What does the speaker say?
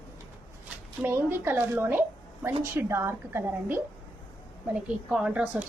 మెహందీ కలర్లోనే మంచి dark colour అండి. మనకి కాంట్రాస్ట్.